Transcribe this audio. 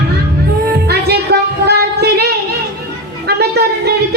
আজ গঙ্গার তীরে আমি তোর।